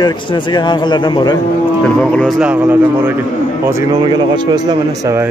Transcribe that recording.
Kichkinasiga har xillardan bor. Telefon qilaverasizlar, har xillardan bor ekan. Hozirgi nomerga aloqa chiqib qo'yasizlar, mana Savay.